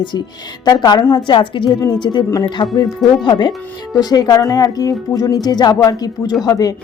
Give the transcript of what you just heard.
তার কারণ হচ্ছে আজকে যেহেতু নিচেতে মানে ঠাকুরের ভোগ হবে, তো সেই কারণে আর কি পুজো নিচে যাব আর কি, পুজো হবে।